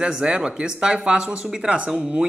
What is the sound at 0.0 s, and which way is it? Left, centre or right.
Speech, centre.